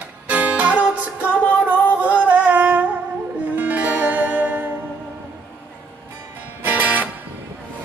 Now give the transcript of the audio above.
Why don't you come on over, Valerie?